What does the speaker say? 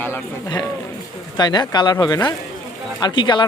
হ্যাঁ, তাই না? কালার হবে না? আর কি কালার?